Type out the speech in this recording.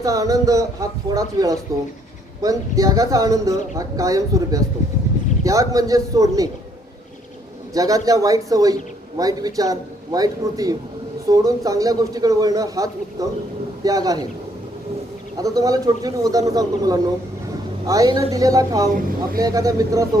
आनंद हा थोडाच वेळ असतो, पण त्यागाचा आनंद हा कायमस्वरूपी असतो. त्याग म्हणजे सोडणे. जगातल्या वाईट सवयी, वाईट विचार, वाईट कृती सोडून चांगल्या गोष्टीकडे वळणं हाच उत्तम त्याग आहे. आता तुम्हाला छोटी छोटी उदाहरणं सांगतो मुलांनो. आईनं दिलेला खाव आपल्या एखाद्या मित्रासोबत.